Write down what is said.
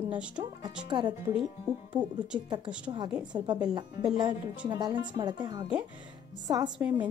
ಅಷ್ಟು ಅಚ್ಚ ಖಾರದ ಪುಡಿ, ಉಪ್ಪು ರುಚಿಗೆ ತಕ್ಕಷ್ಟು, ಹಾಗೆ ಸ್ವಲ್ಪ ಬೆಲ್ಲ ರುಚಿನ ಬ್ಯಾಲೆನ್ಸ್ ಮಾಡುತ್ತೆ. ಹಾಗೆ ಸಾಸಿವೆ.